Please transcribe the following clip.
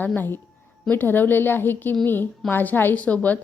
नाही. मी ठरवलेले आहे की मी माझ्या आईसोबत.